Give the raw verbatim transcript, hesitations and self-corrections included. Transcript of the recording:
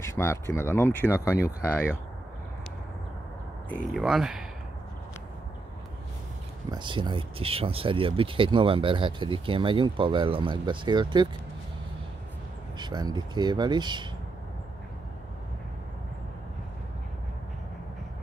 És Márti meg a Nomcsinak anyukája. Így van. Messina itt is van, szedi a bütykeit. november hetedikén megyünk, Pavella megbeszéltük. És Vendikével is.